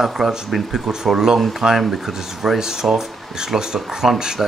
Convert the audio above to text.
Sauerkraut has been pickled for a long time because it's very soft. It's lost the crunch that